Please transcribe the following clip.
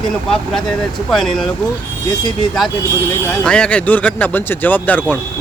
એનું પાપ રાતે રાતે છુપાય નહીં, એના લોકો જેસીબી દાંતે બધું લઈને હાલે. અહીંયા કઈ દુર્ઘટના બનશે, જવાબદાર કોણ?